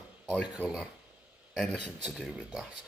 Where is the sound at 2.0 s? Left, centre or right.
Centre.